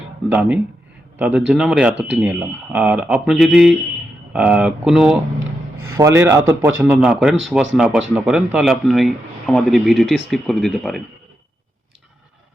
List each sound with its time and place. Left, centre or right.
0.3 s a man's voice: centre
5.4 s a sound: right
6.0 s a man's voice: centre